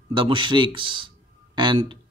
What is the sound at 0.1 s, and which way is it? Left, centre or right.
Speech, centre.